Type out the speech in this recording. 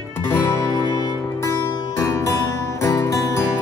(no speech)